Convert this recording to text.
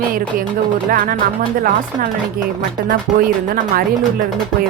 இருக்குது எங்கள் ஊரில். ஆனால் நம்ம வந்து லாஸ்ட் நாள் அன்றைக்கி மட்டும்தான் போயிருந்தோம். நம்ம அரியலூர்லேருந்து போய்.